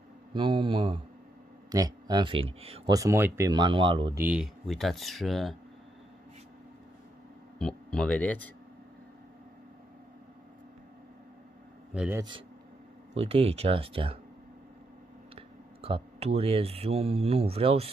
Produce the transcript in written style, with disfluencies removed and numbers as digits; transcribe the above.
Nu, mă. Ne, în fine, o să mă uit pe manualul de, uitați și... Mă vedeți? Vedeți? Uite aici astea. Capture, zoom, nu, vreau să.